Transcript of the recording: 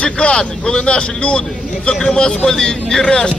Чекати, коли наші люди, зокрема Смолій і решта,